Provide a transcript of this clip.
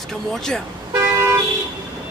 Come watch out.